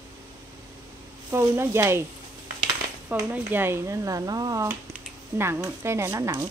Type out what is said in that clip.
Phôi nó dày, phôi nó dày nên là nó nặng, cây này nó nặng.